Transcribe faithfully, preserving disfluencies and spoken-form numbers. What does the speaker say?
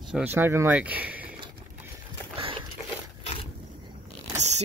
So it's not even like